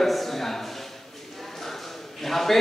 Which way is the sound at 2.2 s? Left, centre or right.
Centre.